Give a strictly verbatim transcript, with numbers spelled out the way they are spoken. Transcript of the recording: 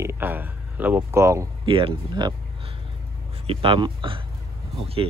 อ่าระบบกรองเปลี่ยนนะครับ ฟีปั๊ม โอเค